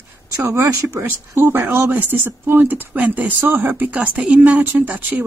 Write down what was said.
Cho worshippers who were always disappointed when they saw her because they imagined that she